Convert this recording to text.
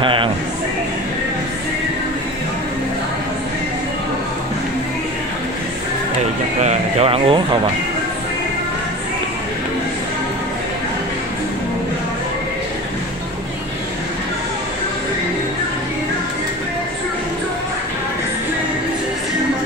Hàng. Thì chắc chỗ ăn uống không à.